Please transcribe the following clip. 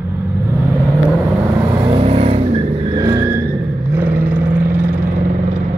(no speech)